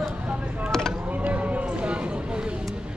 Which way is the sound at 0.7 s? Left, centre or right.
Centre.